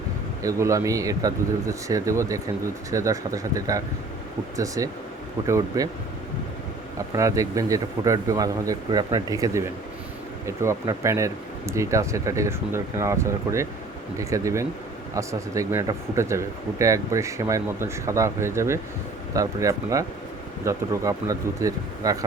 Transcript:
এগুলো আমি এটা দুধের ভিতরে ছেড়ে দেবো। দেখেন দুধ ছেড়ে দেওয়ার সাথে সাথে এটা ফুটতেছে, ফুটে উঠবে। আপনারা দেখবেন যে এটা ফুটে উঠবে, মাঝে মাঝে একটু আপনারা ঢেকে দেবেন। একটু আপনার প্যানের যেটা আছে এটা ঢেকে সুন্দর একটা নাড়াচাড়া করে ঢেকে দেবেন। আস্তে আস্তে দেখবেন এটা ফুটে যাবে, ফুটে একবারে সেমাইয়ের মতন সাদা হয়ে যাবে। তারপরে আপনারা যতটুকু আপনার দুধের রাখা।